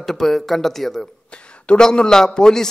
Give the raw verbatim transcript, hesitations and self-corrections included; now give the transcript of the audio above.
തട്ടിപ്പ് കണ്ടെത്തിയത്. തുടർന്നുള്ള പോലീസ്.